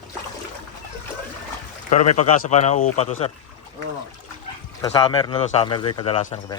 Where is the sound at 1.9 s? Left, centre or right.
Centre.